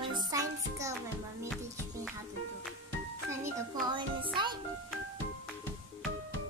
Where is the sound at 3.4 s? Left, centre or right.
Centre.